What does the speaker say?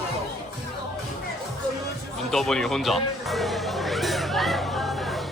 눈 떠보니 혼자.